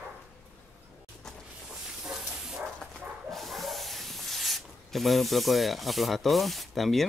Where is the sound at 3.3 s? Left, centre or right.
Centre.